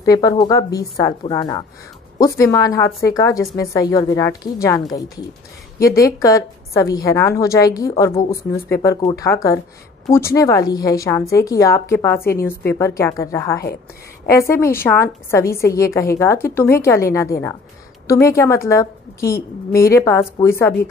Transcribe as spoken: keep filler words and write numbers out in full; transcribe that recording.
Paper होगा बीस साल पुराना, उस विमान हादसे का जिसमें सई और विराट की जान गई थी। ये देखकर सवी हैरान हो जाएगी और वो उस न्यूज़पेपर को उठाकर पूछने वाली है ईशान से कि आपके पास ये न्यूज़पेपर क्या कर रहा है। ऐसे में ईशान सवी से ये कहेगा कि तुम्हें क्या लेना देना, तुम्हें क्या मतलब कि मेरे पास कोई सा भी।